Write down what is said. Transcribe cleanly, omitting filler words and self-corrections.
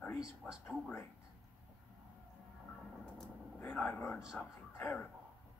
The risk was too great. Then I learned something terrible.